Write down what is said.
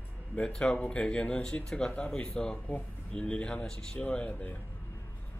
매트하고 베개는 시트가 따로 있어갖고 일일이 하나씩 씌워야 돼요.